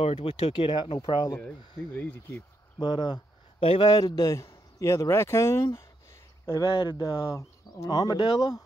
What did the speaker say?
We took it out, no problem. Yeah, he was easy kill. But they've added the raccoon. They've added armadillo.